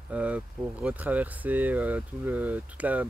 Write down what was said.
pour retraverser toute la